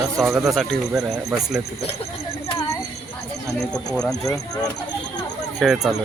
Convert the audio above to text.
स्वागतासाठी उभे बसले तिथे आणि इथं पोरांचं खेळ चालू आहे.